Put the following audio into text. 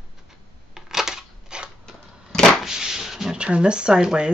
I'm going to turn this sideways.